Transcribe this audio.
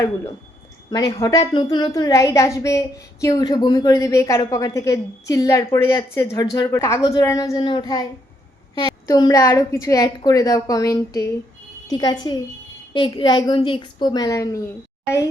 গুলো মানে হঠাৎ নতুন নতুন রাইড আসবে, কেউ উঠে বমি করে দেবে, কারো পকেট থেকে চিল্লার পড়ে যাচ্ছে ঝরঝর করে, কাগজ ওড়ানোর জন্য ওঠায়। হ্যাঁ, তোমরা আরও কিছু অ্যাড করে দাও কমেন্টে, ঠিক আছে, এই রায়গঞ্জ এক্সপো মেলা নিয়ে।